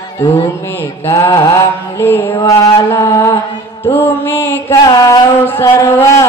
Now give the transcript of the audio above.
তুমি কামলিওয়ালা, তুমি কাউসারওয়ালা।